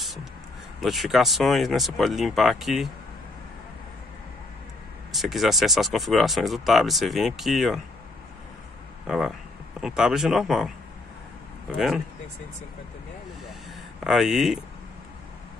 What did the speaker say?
Notificações, né? Você pode limpar aqui. Se você quiser acessar as configurações do tablet, você vem aqui, ó. Olha lá. É um tablet normal. Tá vendo? Tem 150 ml, Aí.